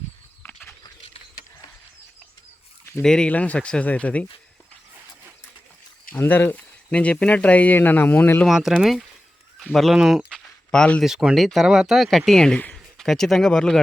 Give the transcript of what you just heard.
Dairy ఇలా success అవుతుంది. అందరూ నేను చెప్పినట్టు ట్రై చేయండి అన్న. 3 నెలలు మాత్రమే బర్రెలను పాలు తీసుకోండి, తర్వాత కట్టియండి. ఖచ్చితంగా బర్రెలు.